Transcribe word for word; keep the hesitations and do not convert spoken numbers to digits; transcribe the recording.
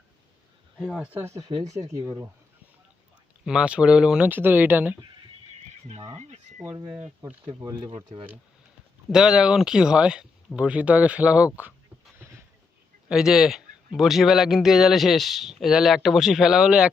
এই আস্তে আস্তে ফেলছি, আর কি করবো। মাছ পড়ে বলে মনে হচ্ছে তো এইটা নে। মাছ পড়বে, পড়তে পড়লে পড়তে পারে। দেখা যাক এখন কি হয়, বড়শি তো আগে ফেলা হোক। এই যে বড়শি ফেলা কিন্তু এ জালে শেষ, এ জালে একটা বড়শি ফেলা হলো এক।